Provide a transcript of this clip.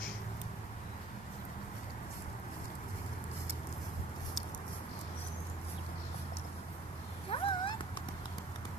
Come on.